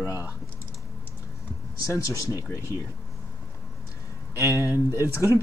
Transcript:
Sensor snake right here. And it's going to